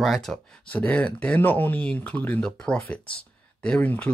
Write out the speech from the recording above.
Writer. So they're not only including the prophets, they're including